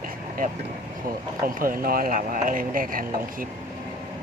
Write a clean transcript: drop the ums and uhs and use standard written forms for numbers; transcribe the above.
แบบ ผมเผลอนอนหลับอะไรไม่ได้ทันลงคลิป